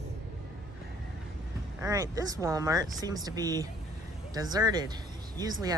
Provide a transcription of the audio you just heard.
All right, this Walmart seems to be deserted. Usually I